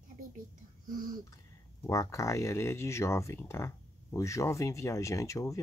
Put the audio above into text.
O Akai ali é de jovem, tá? O jovem viajante ou